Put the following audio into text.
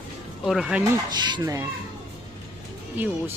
Органічне. І ось.